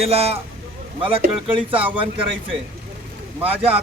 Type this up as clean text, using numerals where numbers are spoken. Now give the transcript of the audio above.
मला कळकळीचं आव्हान करायचंय. माझ्या.